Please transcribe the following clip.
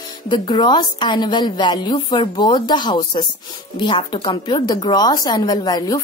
The gross annual value for both the houses. We have to compute the gross annual value.